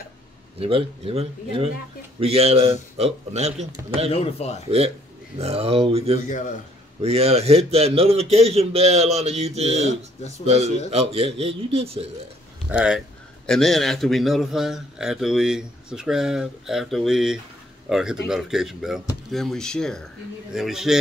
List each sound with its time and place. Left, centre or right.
0.6 s a man's voice: right
4.1 s speech: left
4.6 s a man's voice: right
10.9 s a man's voice: right
12.6 s a man's voice: centre